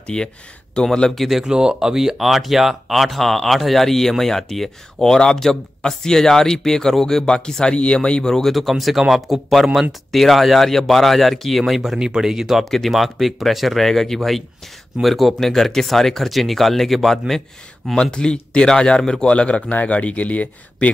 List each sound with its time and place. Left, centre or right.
0.0 s speech: left
1.4 s speech: centre
8.5 s speech: centre
12.0 s speech: centre
18.1 s speech: left
19.2 s speech: left